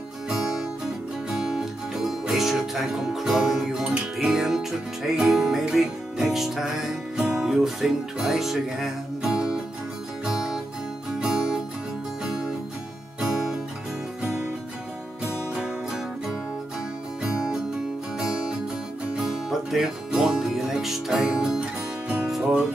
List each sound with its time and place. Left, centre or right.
0.3 s music: centre
3.9 s music: centre
4.3 s music: centre
15.5 s music: centre
19.1 s music: centre
21.5 s music: centre